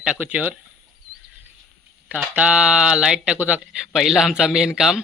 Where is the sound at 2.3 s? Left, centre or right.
Centre.